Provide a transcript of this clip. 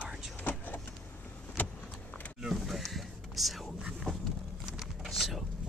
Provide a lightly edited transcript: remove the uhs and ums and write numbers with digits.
Jillian. So.